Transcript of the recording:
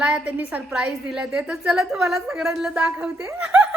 त्यांनी सरप्राईज दिलं ते. तर चला, तुम्हाला सगळ्यांना दाखवते.